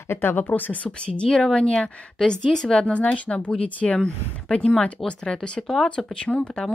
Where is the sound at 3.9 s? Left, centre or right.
Centre.